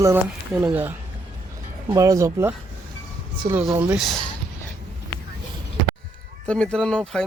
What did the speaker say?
ना हे नका बाळा झोपला, चलो जाऊन देस. तर मित्रांनो, फायनल.